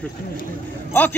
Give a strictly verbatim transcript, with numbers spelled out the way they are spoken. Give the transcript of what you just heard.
Ok.